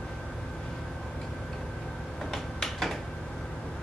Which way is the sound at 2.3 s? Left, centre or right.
Centre.